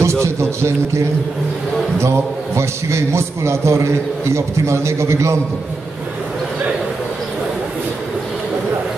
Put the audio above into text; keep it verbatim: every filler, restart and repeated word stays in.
Tuż przed odrzękiem do właściwej muskulatury i optymalnego wyglądu.